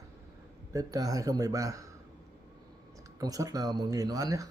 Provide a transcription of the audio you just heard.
Date 2013, công suất là 1000W nhé.